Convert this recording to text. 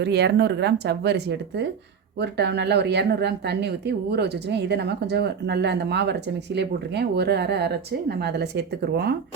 ஒரு 200 கிராம் சவ்வரிசி எடுத்து நல்லா ஒரு 200 கிராம் தண்ணி ஊற்றி ஊற வச்சு வச்சுருக்கேன். இதை நம்ம கொஞ்சம் நல்லா அந்த மாவு அரைச்ச மிக்சியிலே போட்டிருக்கேன். ஒரு அரை அரைச்சி நம்ம அதில் சேர்த்துக்கிருவோம்.